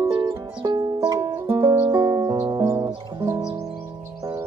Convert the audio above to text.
(no speech)